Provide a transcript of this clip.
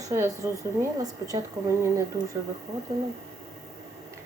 Що я зрозуміла, спочатку мені не дуже виходило.